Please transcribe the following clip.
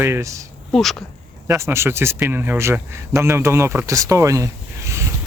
Пушка. Ясно, що ці спінінги вже давним-давно протестовані.